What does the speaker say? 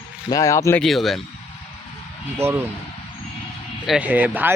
ভাই, আপনি কি হবেন? বড়। এ হে ভাই।